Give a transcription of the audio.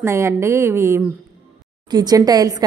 ఉన్నాయండి ఇవి kitchen tiles.